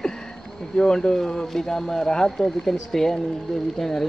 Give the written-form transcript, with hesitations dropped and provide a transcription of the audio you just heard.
If you want to become a Rahat, you can stay and we can arrange.